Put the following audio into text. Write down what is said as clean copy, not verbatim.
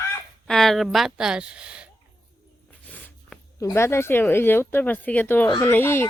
আর বাতাস, বাতাসে এই যে উত্তর পাশ থেকে তো মানে।